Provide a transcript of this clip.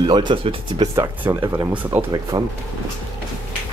Leute, das wird jetzt die beste Aktion ever. Der muss das Auto wegfahren.